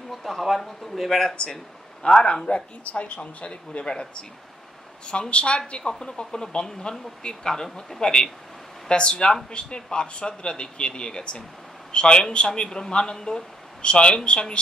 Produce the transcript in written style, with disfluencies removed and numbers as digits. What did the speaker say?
মতো হাওয়ার মতো উড়ে বেড়াচ্ছেন, আর আমরা কি ছাই সংসারে ঘুরে বেড়াচ্ছি। সংসার যে কখনো কখনো বন্ধন মুক্তির কারণ হতে পারে তা শ্রীরামকৃষ্ণের পার্ষদরা দেখিয়ে দিয়ে গেছেন। স্বয়ং স্বামী ব্রহ্মানন্দ, স্বয়ং স্বামী